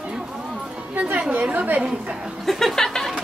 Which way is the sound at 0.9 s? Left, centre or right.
Right.